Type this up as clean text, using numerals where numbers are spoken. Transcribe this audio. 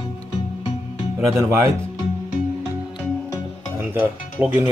red and white, and plug in.